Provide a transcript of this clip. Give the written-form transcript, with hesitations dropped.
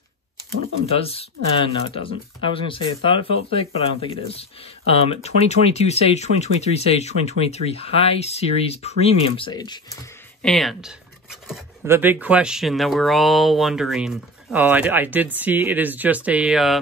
One of them does. No, it doesn't. I was going to say I thought it felt thick, but I don't think it is. 2022 Sage, 2023 Sage, 2023 High Series Premium Sage. And the big question that we're all wondering. Oh, I did see it is just a